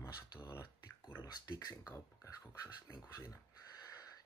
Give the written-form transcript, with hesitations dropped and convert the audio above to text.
Tuolla Tikkurilassa Dixin kauppakeskuksessa niin kuin siinä.